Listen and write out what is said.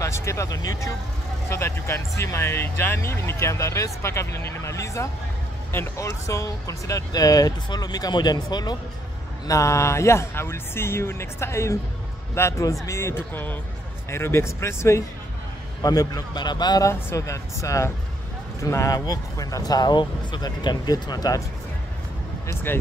Keters on YouTube so that you can see my journey nikianza race mpaka vile nilimaliza, and also consider to follow me kama hujanifollow. Na yeah, I will see you next time. That was me. Tuko Nairobi Expressway, wameblock barabara so that tuna walk kwenda tao so that we can get matatu. Yes guys.